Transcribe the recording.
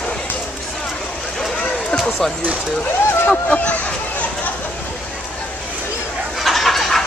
This on YouTube.